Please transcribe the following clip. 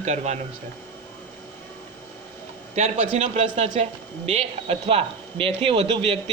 કરવાનું છે. ત્યાર પછીનો પ્રશ્ન છે, બે અથવા બેથી વધુ વ્યક્તિ.